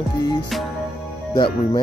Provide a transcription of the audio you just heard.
Monkeys that remain.